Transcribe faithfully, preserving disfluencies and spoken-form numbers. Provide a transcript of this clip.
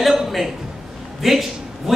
Development which we.